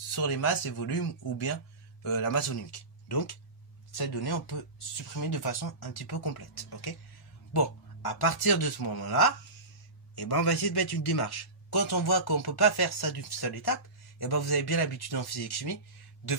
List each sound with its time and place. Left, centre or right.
0.1 s a man's voice: left
2.1 s a man's voice: left